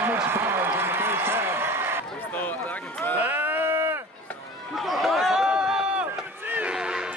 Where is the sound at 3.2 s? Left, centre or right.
Right.